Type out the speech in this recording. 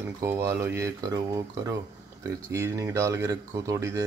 इनको उबालो, ये करो वो करो, फिर सीजनिंग डाल के रखो थोड़ी देर।